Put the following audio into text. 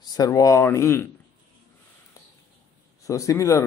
Sarvani. So similar